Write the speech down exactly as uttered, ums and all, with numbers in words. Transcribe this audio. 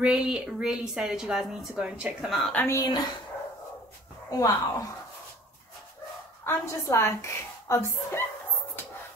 Really, really say that you guys need to go and check them out. I mean, wow. I'm just like obsessed.